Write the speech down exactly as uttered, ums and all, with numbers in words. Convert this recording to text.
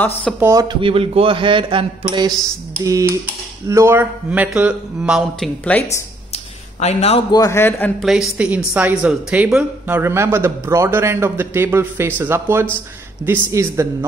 Support, we will go ahead and place the lower metal mounting plates. I now go ahead and place the incisal table. Now remember, the broader end of the table faces upwards. This is the